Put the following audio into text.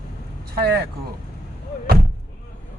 차에 그.